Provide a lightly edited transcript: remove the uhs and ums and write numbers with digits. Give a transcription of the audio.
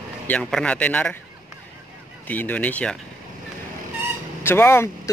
Yang pernah tenar di Indonesia. Coba Om,